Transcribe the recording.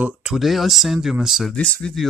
Today I send you, Mr. this video.